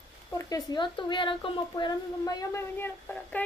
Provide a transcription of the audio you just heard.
Porque si yo tuviera como apoyar a mi mamá, yo me viniera para acá.